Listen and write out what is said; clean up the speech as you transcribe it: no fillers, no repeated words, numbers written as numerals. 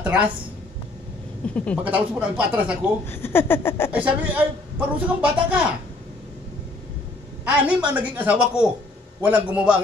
Atras. Pagkatapos po nagpa-atras ako, ay sabi, ay parusa kang bata ka. Anim ang naging asawa ko. Walang gumawa.